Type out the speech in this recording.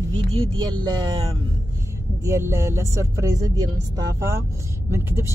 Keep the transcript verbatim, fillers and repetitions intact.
الفيديو ديال ديال la surprise ديال مصطفى، ما نكذبش.